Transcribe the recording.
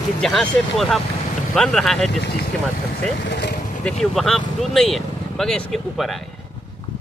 कि जहाँ से पौधा बन रहा है जिस चीज़ के माध्यम से, देखिए वहाँ दूध नहीं है मगर इसके ऊपर आए हैं।